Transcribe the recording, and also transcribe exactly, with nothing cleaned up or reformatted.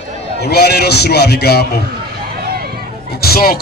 Olwaleero si lwa bigambo. Okusooka.